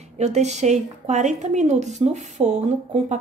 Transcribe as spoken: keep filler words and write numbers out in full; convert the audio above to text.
Eu deixei quarenta minutos no forno com papel.